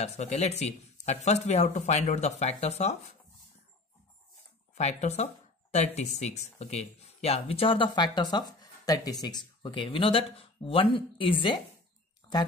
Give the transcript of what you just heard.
Okay, let's see. At first we have to find out the factors of 36. Okay, yeah, which are the factors of 36? Okay, we know that 1 is a factor.